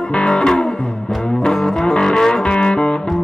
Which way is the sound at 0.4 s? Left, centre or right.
Centre.